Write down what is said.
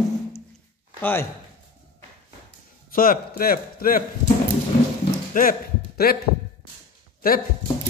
Hai. Trep, trep, trep. Trep, trep. Trep.